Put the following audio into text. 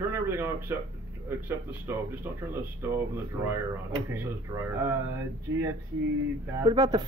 Turn everything on except the stove. Just don't turn the stove and the dryer on. Okay. It says dryer. GFC. What about the